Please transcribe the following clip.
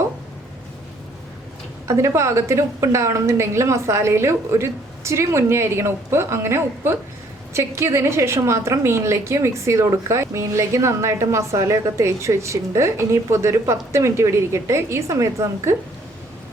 അതിന് പാകത്തിന് ഉപ്പുണ്ടാവണം എന്നുണ്ടെങ്കിൽ മസാലയിൽ ഒരു ഇച്ചിരി മുന്നേ ആയിരിക്കണം ഉപ്പ്. അങ്ങനെ ഉപ്പ് ചെക്ക് ചെയ്തതിന് ശേഷം മാത്രം മീനിലേക്ക് മിക്സ് ചെയ്ത് കൊടുക്കുക. മീനിലേക്ക് നന്നായിട്ട് മസാലയൊക്കെ തേച്ച് വെച്ചിട്ടുണ്ട്. ഇനിയിപ്പോൾ ഇതൊരു 10 മിനിറ്റ് ഇവിടെ ഇരിക്കട്ടെ. ഈ സമയത്ത് നമുക്ക്